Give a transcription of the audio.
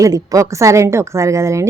లేదు. ఇప్పుడు ఒకసారి అంటే ఒకసారి కదలేండి.